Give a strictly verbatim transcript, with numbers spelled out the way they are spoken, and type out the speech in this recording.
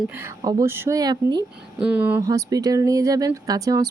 অবশ্যই আপনি হসপিটাল নিয়ে যাবেন, কাছে।